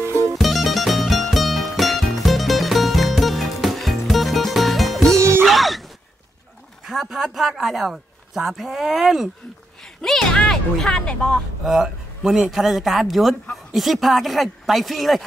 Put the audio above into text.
ถ้าผ่านพักอ้ายแล้ว สาวแพน นี่อ้าย อุ้ย ผ่านได้บ่ มื้อนี้ข้าราชการหยุด อีสิพากันไปฟรีเลย